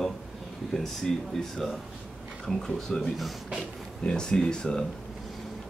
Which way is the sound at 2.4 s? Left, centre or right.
Centre.